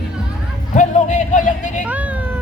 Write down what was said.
ขึ้นลูกนี้ก็ยังติดอีก